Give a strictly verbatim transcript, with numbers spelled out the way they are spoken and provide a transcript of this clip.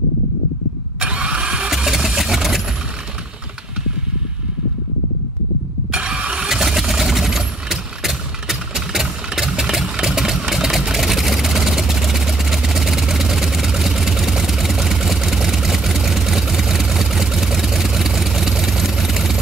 (no speech)